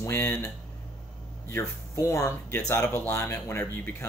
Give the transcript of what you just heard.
When your form gets out of alignment, whenever you become